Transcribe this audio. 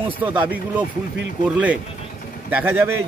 সমস্ত দাবিগুলো ফুলফিল করলে দেখা যাবে।